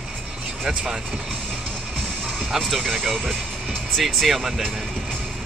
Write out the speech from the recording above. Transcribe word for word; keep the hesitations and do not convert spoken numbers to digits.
That's fine. I'm still gonna go, but see, see you on Monday then.